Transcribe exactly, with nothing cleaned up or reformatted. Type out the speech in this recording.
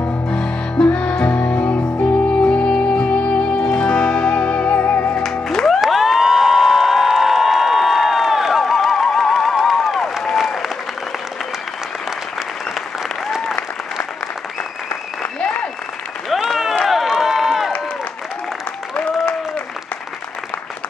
My fear. Yes!